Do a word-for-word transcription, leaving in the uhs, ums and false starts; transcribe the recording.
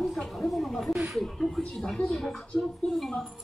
何か食べ物がせめて一口だけでも口をつけるのが。